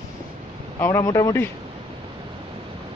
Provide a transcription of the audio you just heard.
আমরা মোটামুটি।